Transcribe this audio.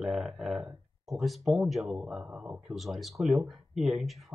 Corresponde ao que o usuário escolheu e a gente